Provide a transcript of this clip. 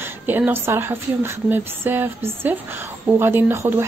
لأنه الصراحة فيهم الخدمة بزاف بزاف. وغادي ناخذ.